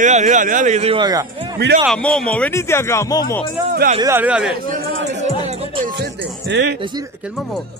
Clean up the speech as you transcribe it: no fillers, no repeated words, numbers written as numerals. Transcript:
Dale, dale, dale, que seguimos acá. Mirá, Momo, venite acá, Momo. Dale, dale, dale. ¿Eh? Decir que el Momo.